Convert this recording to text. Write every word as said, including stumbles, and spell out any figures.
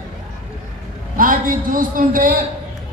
నాకు ఇది చూస్తుంటే.